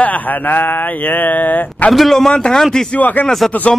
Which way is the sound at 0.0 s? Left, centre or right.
Left.